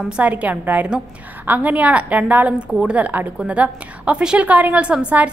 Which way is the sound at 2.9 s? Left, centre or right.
Right.